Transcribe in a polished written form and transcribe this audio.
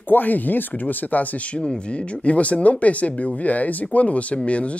Corre risco de você estar assistindo um vídeo e você não perceber o viés, e quando você menos